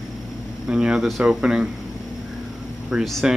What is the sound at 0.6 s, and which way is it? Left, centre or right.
Speech, centre.